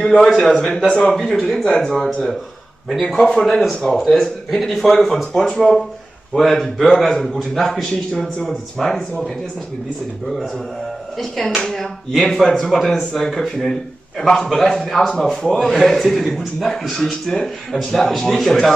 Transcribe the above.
Liebe Leute, also wenn das aber im Video drin sein sollte, wenn ihr den Kopf von Dennis braucht, der ist hinter die Folge von SpongeBob, wo er die Burger, so eine gute Nachtgeschichte und so, und die Smileys so, kennt ihr das nicht? Dann liest er die Burger so. Ich kenne ihn, ja. Jedenfalls, so macht Dennis sein Köpfchen. Er bereitet den abends mal vor, er erzählt dir die gute Nachtgeschichte, dann schläft er.